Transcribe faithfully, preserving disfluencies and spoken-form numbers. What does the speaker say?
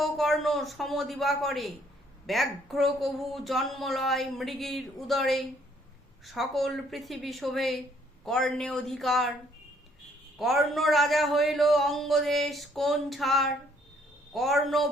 কর্ণ সমদিবাকরে, ব্যাঘ্র কভু জন্মলয় মৃগীর উদরে। সকল পৃথিবী শোভে কর্ণে অধিকার। কর্ণ রাজা হইল অঙ্গদেশ কোন ছাড়। কর্ণ।